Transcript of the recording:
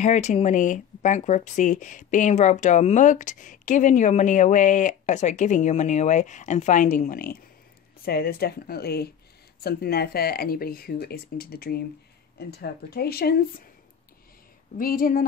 Inheriting money, bankruptcy, being robbed or mugged, giving your money away, and finding money. So there's definitely something there for anybody who is into the dream interpretations. Reading the